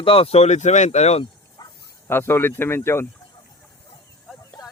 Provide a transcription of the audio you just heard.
Ito, solid cement, ayun. Sa solid cement yun.